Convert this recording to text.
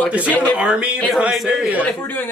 Does she have an army behind her? Yeah. If we're doing